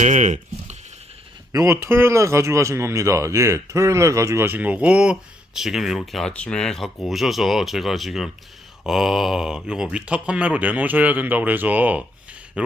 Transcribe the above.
요거 토요일날 가져가신 겁니다. 예, 토요일날 가져가신 거고 지금 이렇게 아침에 갖고 오셔서 제가 지금 요거 위탁 판매로 내놓으셔야 된다고 그래서.